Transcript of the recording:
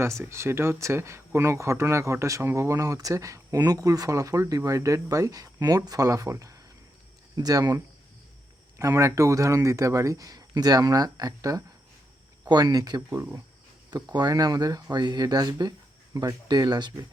আছে, সেটা হচ্ছে কোনো ঘটনা ঘটার সম্ভাবনা হচ্ছে অনুকূল ফলাফল ডিভাইডেড বাই মোট ফলাফল। যেমন আমরা একটা উদাহরণ দিতে পারি যে আমরা একটা কয়েন নিক্ষেপ করব, তো কয়েনে আমাদের হয় হেড আসবে বা টেল আসবে।